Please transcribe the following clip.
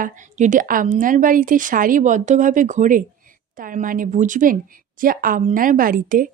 যদি আপনার বাড়িতে সারিবদ্ধভাবে ঘোরে, তার মানে বুঝবেন যে আপনার বাড়িতে।